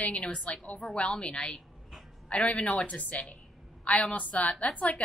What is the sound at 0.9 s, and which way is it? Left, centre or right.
Speech, left.